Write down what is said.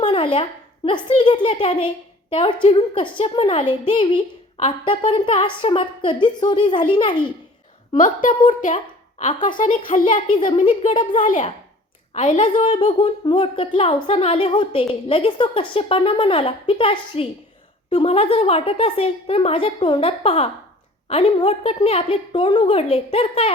म्हणाल्या, नसतील घेतल्या त्याने. त्यावर चिडून कश्यप म्हणाले, देवी, आतापर्यंत आश्रमात कधीच चोरी झाली नाही. मग त्या मूर्त्या आकाशाने खाल्ल्या की जमिनीत गडप झाल्या? आईला जवळ बघून महोत्कटला अवसान आले होते. लगेच तो कश्यपांना म्हणाला, पिताश्री, तुम्हाला जर वाटत असेल तर माझ्या तोंडात पहा. आणि मोहटकटने आपले तोंड उघडले तर काय?